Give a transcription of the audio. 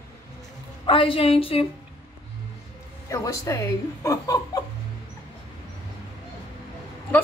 Ai, gente, eu gostei.